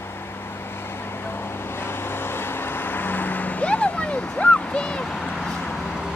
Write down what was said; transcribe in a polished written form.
You're the one who dropped it.